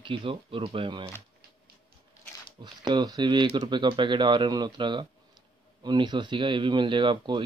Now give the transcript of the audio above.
2100 रुपये में। उसके उससे भी 1 रुपये का पैकेट RM Malhotra का 1980 का, ये भी मिल जाएगा आपको।